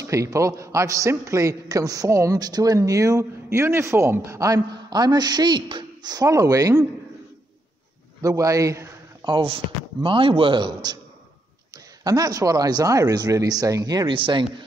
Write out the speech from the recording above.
People, I've simply conformed to a new uniform. I'm a sheep following the way of my world. And that's what Isaiah is really saying here. He's saying,